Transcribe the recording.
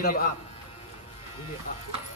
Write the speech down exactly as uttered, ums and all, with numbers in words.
Up.